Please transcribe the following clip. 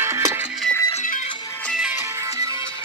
(no speech)